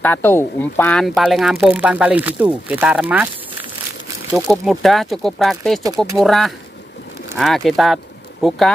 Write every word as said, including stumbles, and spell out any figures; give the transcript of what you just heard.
Tato, umpan paling ampuh, umpan paling jitu. Kita remas. Cukup mudah, cukup praktis, cukup murah. Nah, kita buka.